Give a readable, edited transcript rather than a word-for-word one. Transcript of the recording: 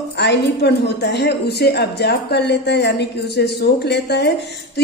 ऑयलीपन होता है उसे अब्जॉर्ब कर लेता है, यानी कि उसे सोख लेता है। तो।